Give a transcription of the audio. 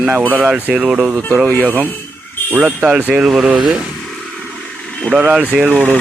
உடலால் செயல்படுவது துறவு யோகம், உள்ளத்தால் செயல்படுவது உடலால் செயல்படுவது.